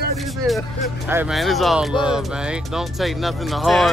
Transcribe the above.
Hey, man, it's all love, man. Don't take nothing to heart.